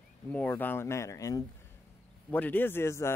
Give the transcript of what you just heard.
more violent manner. And what it is is